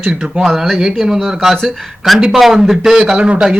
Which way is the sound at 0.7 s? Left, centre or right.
Centre.